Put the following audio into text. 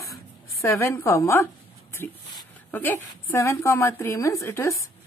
7 comma 3. Okay, 7 comma 3 means it is